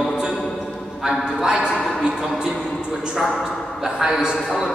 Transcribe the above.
Alton. I'm delighted that we continue to attract the highest calibre.